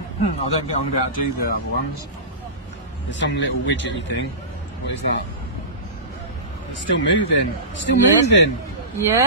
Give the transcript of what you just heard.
I don't think I'm going to be able to do the other ones. There's some little widgety thing. What is that? It's still moving. It's still moving. Yeah.